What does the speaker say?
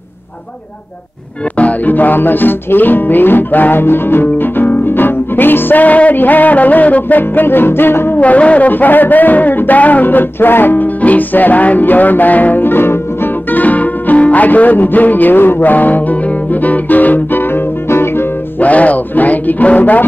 But he promised he'd be back. He said he had a little picking to do a little further down the track. He said, I'm your man. I couldn't do you wrong. Well, Frankie pulled up.